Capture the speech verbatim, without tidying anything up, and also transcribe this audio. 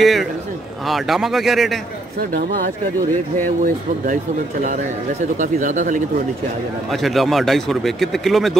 ये हाँ, डामा का क्या रेट है? सर डामा आज का जो रेट है वो इस वक्त ढाई सौ में चला रहे हैं। वैसे तो काफ़ी ज़्यादा था लेकिन थोड़ा नीचे आ गया। अच्छा, डामा ढाई सौ रुपये। कितने किलो में? दो।